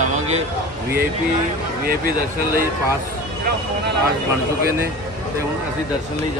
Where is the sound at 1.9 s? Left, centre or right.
Right.